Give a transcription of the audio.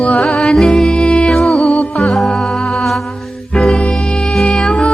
แนวป่า แนว